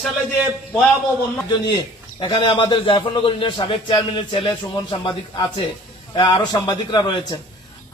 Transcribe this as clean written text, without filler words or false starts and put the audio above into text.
সালে যে ভয়াবহ বন্যা নিয়ে এখানে আমাদের জাফরনগর ইউনিয়নের সাবেক চেয়ারম্যানের ছেলে সুমন সাংবাদিক আছে, আরো সাংবাদিকরা রয়েছেন।